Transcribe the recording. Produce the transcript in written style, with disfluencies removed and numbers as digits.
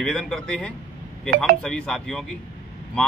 निवेदन करते हैं कि हम सभी साथियों की।